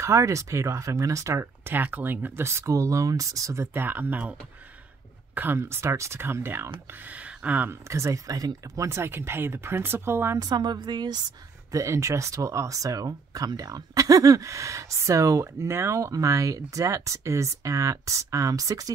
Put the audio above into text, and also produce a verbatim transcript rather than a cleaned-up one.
Card is paid off, I'm gonna start tackling the school loans so that that amount come starts to come down. Um, 'cause I, I think once I can pay the principal on some of these, the interest will also come down. So now my debt is at, um, sixty.